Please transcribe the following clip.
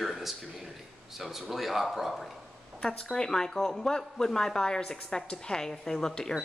In this community. So it's a really hot property. That's great, Michael. What would my buyers expect to pay if they looked at your